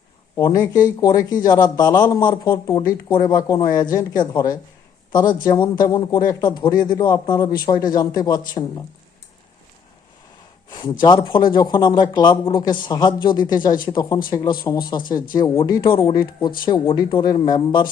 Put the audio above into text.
অনেকেই করে কি, যারা দালাল মারফত অডিট করে বা কোনো এজেন্টকে ধরে, তারা যেমন তেমন করে একটা ধরিয়ে দিল, আপনারা বিষয়টা জানতে পারছেন না। যার ফলে যখন আমরা ক্লাবগুলোকে সাহায্য দিতে চাইছি তখন সেগুলো সমস্যা আছে। যে অডিটর অডিট করছে, অডিটরের মেম্বার।